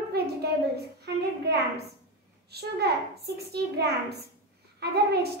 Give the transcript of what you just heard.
Vegetables 100 grams, sugar 60 grams, other vegetables.